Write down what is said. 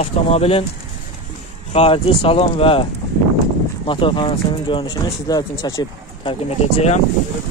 Avtomobilin xarici salon və motorxanasının görünüşünü sizlər üçün çəkib təqdim edəcəyəm.